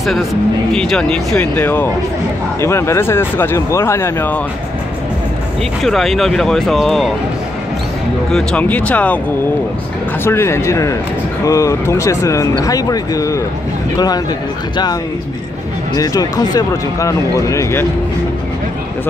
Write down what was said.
메르세데스 비전 EQ인데요. 이번에 메르세데스가 지금 뭘 하냐면 EQ 라인업이라고 해서 그 전기차하고 가솔린 엔진을 그 동시에 쓰는 하이브리드 그걸 하는데 그 가장 일종의 컨셉으로 지금 깔아놓은 거거든요, 이게. 그래서.